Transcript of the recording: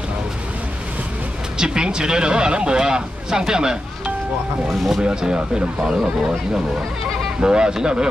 一瓶一个就好啊，拢无啊，送点的。哇，你莫买遐济啊，买200就好，无啊，真正无啊，无啊，真正没有。